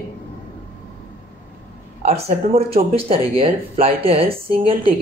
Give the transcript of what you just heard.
আর September 24 তারিখের ফ্লাইটের single ticket.